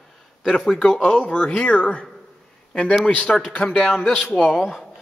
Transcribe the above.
That if we go over here and then we start to come down this wall,